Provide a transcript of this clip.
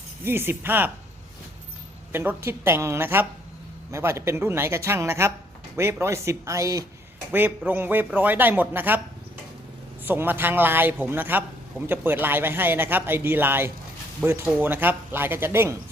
20 ภาพ เป็นรถที่แต่งนะครับ ไม่ว่าจะเป็นรุ่นไหนก็ช่างนะครับ เวฟ110ไอ เวฟรงเวฟ100ได้หมดนะครับ ส่งมาทางไลน์ผมนะครับ ผมจะเปิดไลน์ไว้ให้นะครับ ID ไลน์เบอร์โทรนะครับไลน์ก็จะเด้ง